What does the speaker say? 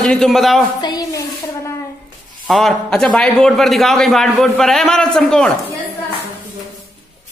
तुम बताओ। सही है, मेज पर बना है। और अच्छा, व्हाइट बोर्ड पर दिखाओ, कहीं व्हाइट बोर्ड पर है हमारा समकोण?